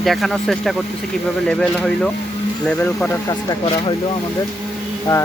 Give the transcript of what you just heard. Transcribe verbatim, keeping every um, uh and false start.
দেখানোর চেষ্টা করতেছি কিভাবে লেভেল হইলো, লেভেল করার কাজটা করা হইলো আমাদের।